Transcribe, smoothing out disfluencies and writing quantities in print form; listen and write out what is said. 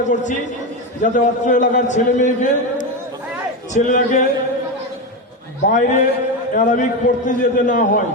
করছি যাতে অত্র এলাকার ছেলে মেয়েকে, ছেলেরাকে বাইরে অ্যারাবিক পড়তে যেতে না হয়।